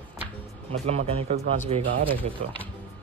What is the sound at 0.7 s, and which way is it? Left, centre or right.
Speech, right.